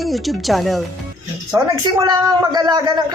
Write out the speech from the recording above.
YouTube channel. So nagsimula nga mag-alaga ng